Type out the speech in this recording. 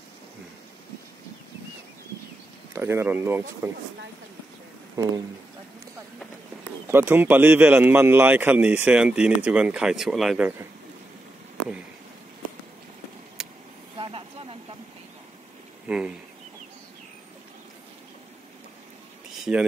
Tah hian a rawn luang chhuak a ni. Pathum pali vel an man lai kha ni se an tih nih chu kan khai chhuah lai vel kha. Hian.